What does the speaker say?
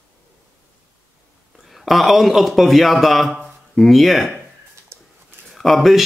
A on odpowiada: nie. Abyś